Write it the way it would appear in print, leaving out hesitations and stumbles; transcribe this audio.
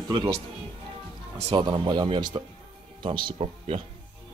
Tuli tällaista saatanan vajaamielistä tanssipoppia.